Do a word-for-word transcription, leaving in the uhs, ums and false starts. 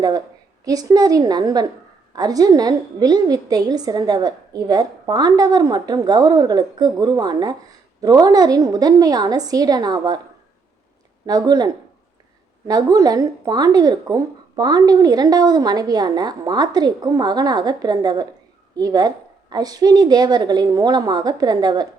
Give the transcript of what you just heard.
கிருஷ்ணரின் நண்பன். அர்ஜுனன் வில் வித்தையில் சிறந்தவர். இவர் பாண்டவர் மற்றும் கௌரவர்களுக்கு குருவான துரோணரின் முதன்மையான சீடனாவார். நகுலன். நகுலன் பாண்டுவிற்கும் பாண்டுவின் இரண்டாவது மனைவியான மாத்ரிக்கும் மகனாக பிறந்தவர். இவர் அஸ்வினி தேவர்களின் மூலமாக பிறந்தவர்.